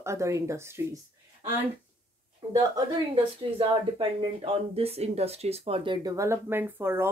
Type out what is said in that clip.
Other industries, and the other industries are dependent on this industries for their development, for raw